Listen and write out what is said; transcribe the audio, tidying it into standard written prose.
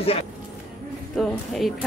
তো এই।